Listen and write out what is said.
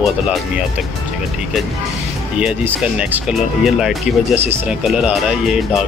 हुआ तो लाजमी आप तक पहुँचेगा, ठीक है जी। ये है जी इसका नेक्स्ट कलर। ये लाइट की वजह से इस तरह कलर आ रहा है, ये डार्क।